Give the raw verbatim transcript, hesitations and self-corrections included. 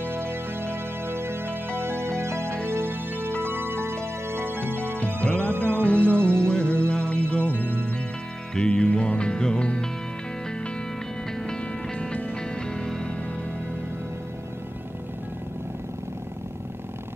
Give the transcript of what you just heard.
Well, I don't know where I'm going. Do you wanna go?